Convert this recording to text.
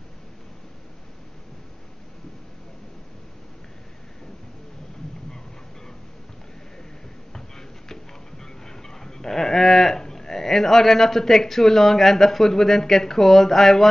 In order not to take too long and the food wouldn't get cold, I want.